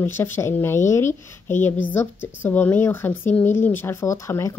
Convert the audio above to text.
الشفشق المعياري، هي بالظبط 750 ملي، مش عارفه واضحة معاكم.